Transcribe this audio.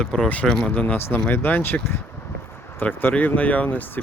Запрошуємо до нас на майданчик. Трактори в наявності.